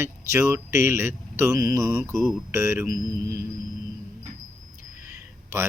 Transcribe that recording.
ചോട്ടിലെത്തുന്നു കൂട്ടരും.